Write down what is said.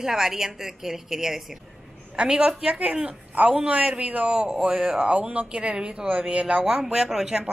Es la variante que les quería decir. Amigos, ya que aún no ha hervido o aún no quiere hervir todavía el agua, voy a aprovechar en